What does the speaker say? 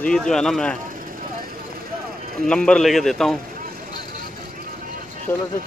मज़ीद जो है ना मैं नंबर लेके देता हूँ। चलो।